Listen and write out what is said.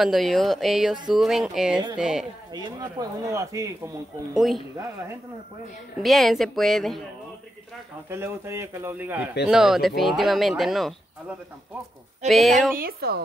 Cuando ellos suben, Ahí no puede uno así como con Uy. Obligar, la gente no se puede. Bien, se puede. ¿A usted le gustaría que lo obligara? No, definitivamente no. Al hombre tampoco. Pero liso.